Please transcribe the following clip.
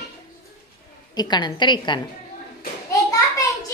एकानंतर एकानं. एका पेनची.